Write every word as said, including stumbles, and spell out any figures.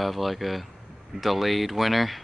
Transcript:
Have like a delayed winter.